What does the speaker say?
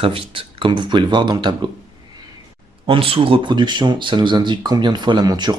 Vite, comme vous pouvez le voir dans le tableau. En dessous, reproduction, ça nous indique combien de fois la monture